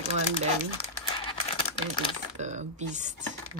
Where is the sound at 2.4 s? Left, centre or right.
Centre.